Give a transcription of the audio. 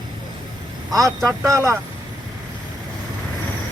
ఆ చట్టాల.